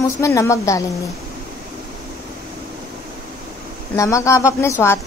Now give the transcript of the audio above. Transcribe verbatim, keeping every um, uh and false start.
उसमें नमक डालेंगे। नमक आप अपने स्वाद।